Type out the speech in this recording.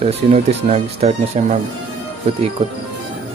So as you notice, nag-start na siya mag-ikot-ikot.